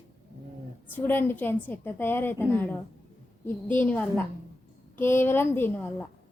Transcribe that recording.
చూడండి ఫ్రెండ్స్ ఎట్లా తయారవుతున్నాడో దీనివల్ల, కేవలం దీనివల్ల.